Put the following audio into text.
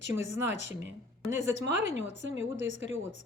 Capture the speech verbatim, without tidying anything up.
Чимось значимі, не затьмарені оцим Іуда Іскаріотським.